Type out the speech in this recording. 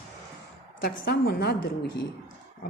Так само на другій.